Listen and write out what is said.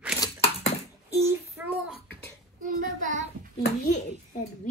He flocked. He hit his head.